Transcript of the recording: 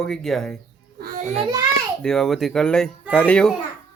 પગી ગયા હે અને દીવાબત્તી કરી લઈ કર્યું.